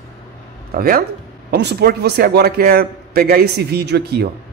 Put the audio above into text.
Tá vendo? Vamos supor que você agora quer pegar esse vídeo aqui, ó.